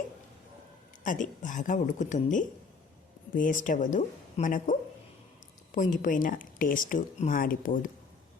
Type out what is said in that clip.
అది బాగా ఉడుకుతుంది, వేస్ట్ అవ్వదు, మనకు పొంగిపోయిన టేస్ట్ మారిపోదు.